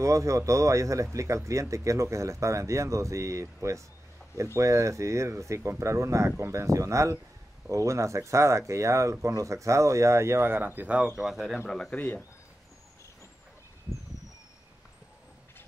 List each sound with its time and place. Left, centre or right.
0.0 s speech: right; by 11.6 s centre
11.6 s speech: centre
11.9 s speech: centre